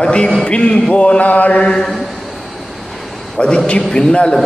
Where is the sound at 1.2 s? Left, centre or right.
Left.